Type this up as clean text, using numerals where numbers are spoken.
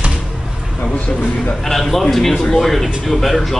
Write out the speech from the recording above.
I wish I would knew that. And I'd love to meet the lawyer that can do a better job.